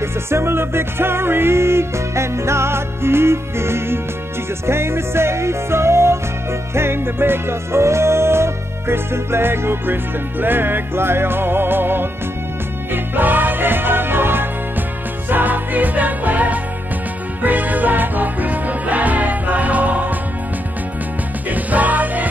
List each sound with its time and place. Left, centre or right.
0.0 s music: right
21.5 s music: right